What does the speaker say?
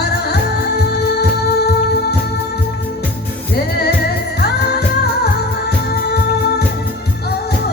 내 사랑.